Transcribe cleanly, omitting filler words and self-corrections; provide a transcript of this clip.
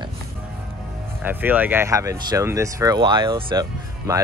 I feel like I haven't shown this for a while, so might